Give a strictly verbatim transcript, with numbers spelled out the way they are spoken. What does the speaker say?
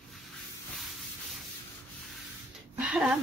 Para.